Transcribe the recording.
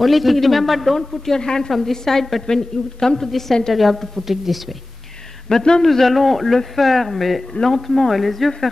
Only thing, remember, don't put your hand from this side, but when you come to this center, you have to put it this way. Maintenant, nous allons le faire, mais lentement et les yeux fermés.